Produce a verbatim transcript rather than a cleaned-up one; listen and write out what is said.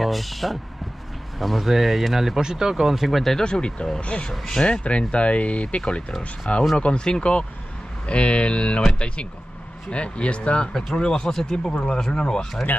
Tal. Vamos de llenar el depósito con cincuenta y dos euritos. Esos. ¿Eh? treinta y pico litros. A uno coma cinco el noventa y cinco. Sí, ¿eh? Y esta... El petróleo bajó hace tiempo, pero la gasolina no baja, ¿eh?